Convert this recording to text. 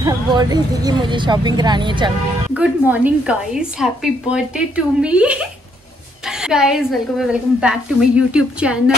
बोल रही थी कि मुझे शॉपिंग करानी है, चल। Good morning guys, happy birthday to me guys, welcome back to my YouTube channel.